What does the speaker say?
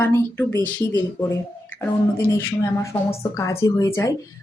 মানে একটু বেশি দেরি করে, আর অন্যদিন এই সময় আমার সমস্ত কাজই হয়ে যায়।